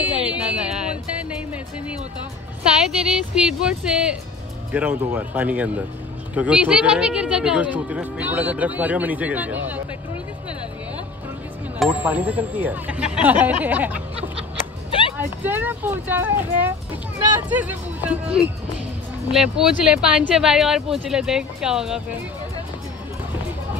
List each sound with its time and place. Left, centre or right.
0.1 s music: centre
2.9 s speech: centre
11.8 s speech: centre
15.1 s speech: centre
19.3 s speech: centre